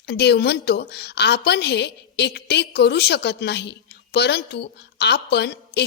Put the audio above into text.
देव म्हणतो, आपण हे एकटे करू शकत नाही, परंतु आपण.